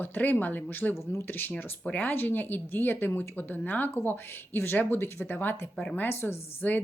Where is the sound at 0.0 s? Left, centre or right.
Left.